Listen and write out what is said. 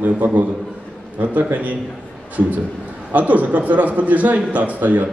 Погоду. Вот так они шутят. А тоже как-то раз подъезжаем, так стоят.